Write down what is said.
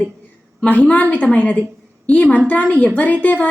మహిమాన్వితమైనది. ఈ మంత్రాన్ని ఎవరైతే